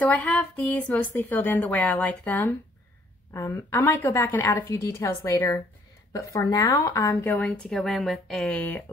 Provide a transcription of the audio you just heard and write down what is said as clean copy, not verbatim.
So I have these mostly filled in the way I like them. I might go back and add a few details later, but for now I'm going to go in with a